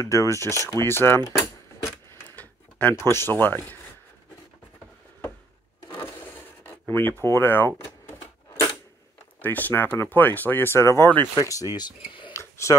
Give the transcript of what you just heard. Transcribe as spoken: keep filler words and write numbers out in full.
Do is just squeeze them and push the leg. And when you pull it out, they snap into place. Like I said, I've already fixed these. So